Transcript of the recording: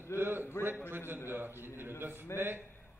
De Great Pretender, qui est né le 9 mai.